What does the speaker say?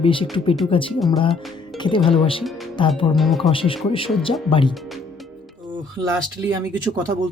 বেশ একটু পেটুক আছি, আমরা খেতে ভালোবাসি। তারপর মোমো খাওয়া শেষ করে সোজা বাড়ি। তো লাস্টলি আমি কিছু কথা বলতে।